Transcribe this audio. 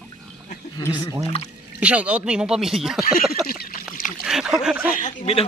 Yes, oy. I-shout out mo imong pamilya.